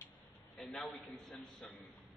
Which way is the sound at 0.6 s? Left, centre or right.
Centre.